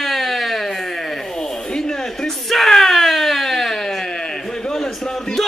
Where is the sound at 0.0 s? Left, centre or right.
Centre.